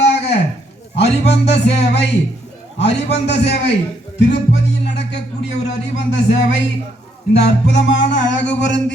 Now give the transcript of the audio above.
அரிபந்த சேவை, அரிபந்த சேவை திருப்பதியில் நடக்கக்கூடிய ஒரு அரிபந்த சேவை. இந்த அற்புதமான அழகு பொருந்தி.